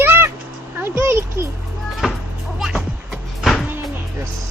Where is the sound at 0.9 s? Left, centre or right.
Right.